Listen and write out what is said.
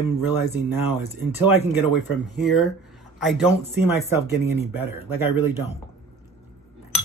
I'm realizing now is until I can get away from here, I don't see myself getting any better. Like, I really don't.